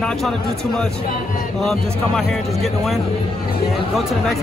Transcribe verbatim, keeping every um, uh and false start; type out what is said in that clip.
Not trying to do too much. Um, just come out here and just get the win and go to the next.